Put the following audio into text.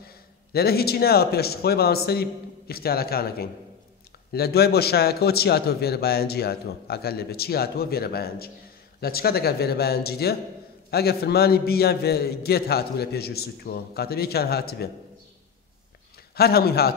لێرە هیچی ناوە پێش خۆی، بەڵام سەری ئیختیارەکانەکەین. لە دوای بۆشایەکەوە چی هاتووە؟ Verb ing هاتووە. ئاگات لێ بێ چی هاتووە؟ Verb ing. لە چ کاتێکا verb ing دێ؟ ئەگەر فرمانی be یان get هاتوو لە پێش used to، کاتە یەکیان هاتبێ، هەر هەمووی هات.